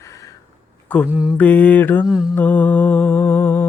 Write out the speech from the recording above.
കുമ്പിടുന്നു.